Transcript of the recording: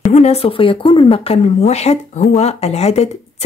هنا سوف يكون المقام الموحد هو العدد.